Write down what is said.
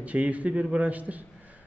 Keyifli bir branştır.